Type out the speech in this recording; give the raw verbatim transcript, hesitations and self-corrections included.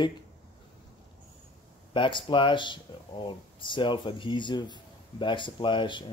Backsplash or self-adhesive backsplash.